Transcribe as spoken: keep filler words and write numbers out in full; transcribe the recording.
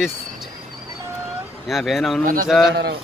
यहाँ भेना हुनुहुन्छ।